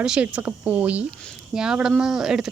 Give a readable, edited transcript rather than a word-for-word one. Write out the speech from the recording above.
ഷെയ്ഡ്സൊക്കെ പോയി. ഞാൻ അവിടെ നിന്ന് എടുത്തിട്ട്.